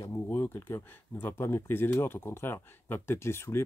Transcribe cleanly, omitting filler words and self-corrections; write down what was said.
Amoureux, quelqu'un ne va pas mépriser les autres, au contraire, il va peut-être les saouler.